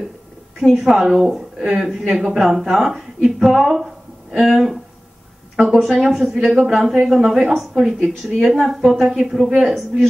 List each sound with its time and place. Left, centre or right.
0.6 s a woman's voice: centre
1.6 s a woman's voice: centre
1.9 s a woman's voice: centre